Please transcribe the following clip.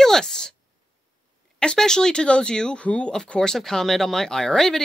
Especially to those of you who, of course, have commented on my IRA video.